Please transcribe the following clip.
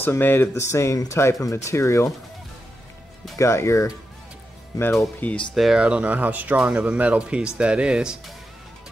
Also made of the same type of material. You've got your metal piece there. I don't know how strong of a metal piece that is.